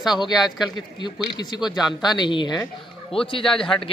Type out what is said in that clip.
ऐसा हो गया आजकल कि कोई किसी को जानता नहीं है, वो चीज़ आज हट गया।